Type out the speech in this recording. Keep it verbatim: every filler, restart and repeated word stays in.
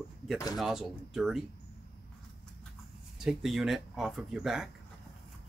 Get the nozzle dirty. Take the unit off of your back.